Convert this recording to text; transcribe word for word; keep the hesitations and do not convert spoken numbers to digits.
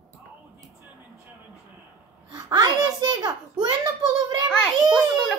Ајде сега, у едно полувреме и Ај, кој се доле?